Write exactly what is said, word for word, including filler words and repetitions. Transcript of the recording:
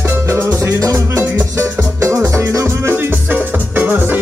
No te vas si no me bendice, no te vas si no me bendice, no te vas si.